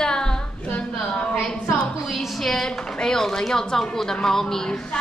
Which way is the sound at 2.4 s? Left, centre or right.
Centre.